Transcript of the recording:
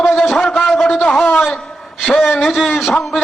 যে সরকার গঠিত হয় সে নিজেই সংবিধান।